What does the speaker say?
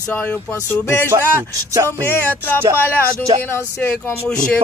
Só eu posso beijar. Sou meio atrapalhado e não sei como chego.